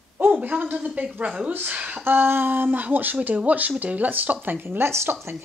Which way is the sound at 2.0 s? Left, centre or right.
Right.